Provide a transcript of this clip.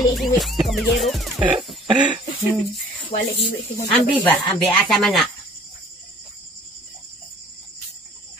Hiwi, kabalyero. Wala hiwi si Ambi ba? Ambi asa man na.